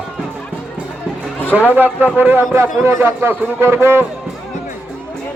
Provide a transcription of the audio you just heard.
শোভাযাত্রা করে আমরা পুনর্যাত্রা শুরু করব।